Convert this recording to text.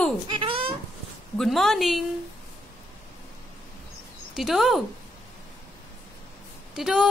Good morning Tito. Tito.